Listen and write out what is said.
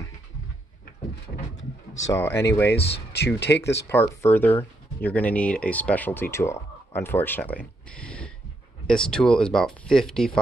So anyways, to take this apart further, you're going to need a specialty tool, unfortunately. This tool is about 55